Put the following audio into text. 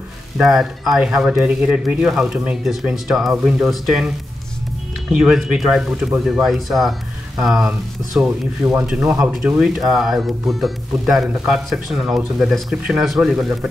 That I have a dedicated video how to make this Windows 10 USB drive bootable device. So if you want to know how to do it, I will put that in the card section and also in the description as well. You can refer.